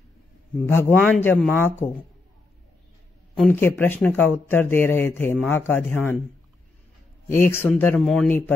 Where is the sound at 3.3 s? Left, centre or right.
Centre.